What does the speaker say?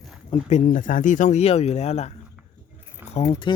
มันเป็นสถานที่ท่องเที่ยวอยู่แล้วล่ะ ของเท